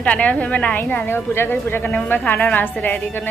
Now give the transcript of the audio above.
हटाने के बाद फिर मैं नहाई, नहाने के बाद पूजा करी, पूजा करने में मैं खाना और नाश्ते रेडी करने।